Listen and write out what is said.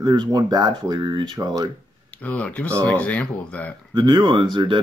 There's one bad flavor of each color. Oh, give us an example of that. The new ones are Dead.